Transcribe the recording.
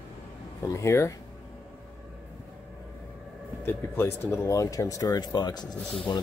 From here, they'd be placed into the long-term storage boxes. This is one of